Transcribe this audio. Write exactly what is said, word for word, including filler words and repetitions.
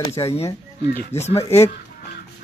चाहिए जिसमें एक।